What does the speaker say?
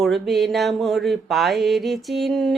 পড়বে না মোর পায়ের চিহ্ন।